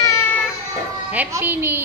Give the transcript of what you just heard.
Happy New.